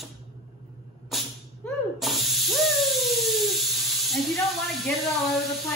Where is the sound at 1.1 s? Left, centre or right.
Centre.